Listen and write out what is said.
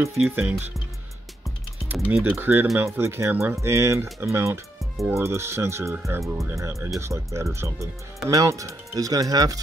A few things. We need to create a mount for the camera and a mount for the sensor, however we're gonna have it, I guess like that or something. The mount is gonna have